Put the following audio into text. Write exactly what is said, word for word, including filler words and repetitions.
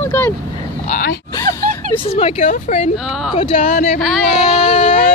My God. I, This is my girlfriend, Oh. Gordana, everyone. Hi.